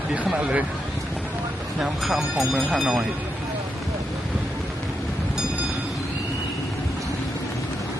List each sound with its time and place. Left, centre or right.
0.3 s speech: centre
1.8 s speech: centre